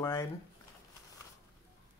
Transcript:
Line.